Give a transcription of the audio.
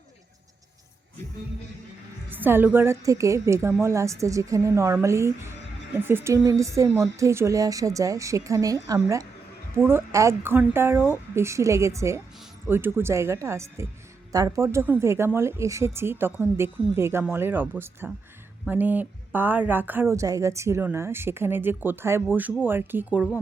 সালুগাড়ার থেকে ভেগা মল আসতে যেখানে নর্মালি 15 মিনিটসের মধ্যেই চলে আসা যায়, সেখানে আমরা পুরো 1 ঘন্টারও বেশি লেগেছে ওইটুকু জায়গাটা আসতে। তারপর যখন ভেগা মলে এসেছি তখন দেখুন ভেগা মলের অবস্থা, মানে পা রাখারও জায়গা ছিল না। সেখানে যে কোথায় বসবো আর কি করব।